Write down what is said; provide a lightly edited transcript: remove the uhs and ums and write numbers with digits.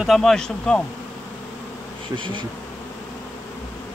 Ta mbaj shumë kam. Shi, shi, shi.